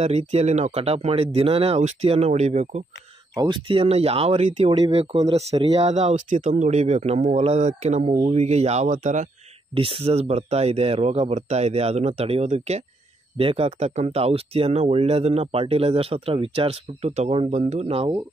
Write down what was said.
ರೀತಿಯಲ್ಲಿ ನಾವು ಕಟಾವು ಮಾಡಿದ ದಿನವೇ ಔಷಧಿಯನ್ನು ಹೊಡಿಬೇಕು. ಔಷಧಿಯನ್ನು ಯಾವ ರೀತಿ ಹೊಡಿಬೇಕು ಅಂದರೆ ಸರಿಯಾದ ಔಷಧಿ ತಂದು ಹೊಡಿಬೇಕು. ನಮ್ಮ ಹೊಲಕ್ಕೆ, ನಮ್ಮ ಹೂವಿಗೆ ಯಾವ ಥರ ಡಿಸೀಸಸ್ ಬರ್ತಾ ಇದೆ, ರೋಗ ಬರ್ತಾ ಇದೆ, ಅದನ್ನು ತಡೆಯೋದಕ್ಕೆ ಬೇಕಾಗ್ತಕ್ಕಂಥ ಔಷಧಿಯನ್ನು ಒಳ್ಳೆಯದನ್ನು ಫರ್ಟಿಲೈಸರ್ಸ್ ಹತ್ರ ವಿಚಾರಿಸ್ಬಿಟ್ಟು ತೊಗೊಂಡು ಬಂದು ನಾವು.